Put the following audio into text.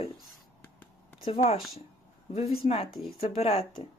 Це ваше. Ви візьмете їх, заберете.